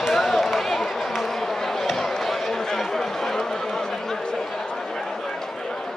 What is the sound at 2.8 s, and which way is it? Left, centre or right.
Chatter, centre.